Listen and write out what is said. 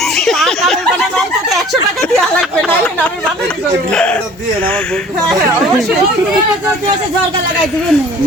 পান নামের বানান অন্তত 100 টাকা দেওয়া লাগবে, নাহলে নামের বানান করবো। দিয়ে আমার হ্যাঁ, অবশ্যই। ঝরকা লাগাই দিবেন।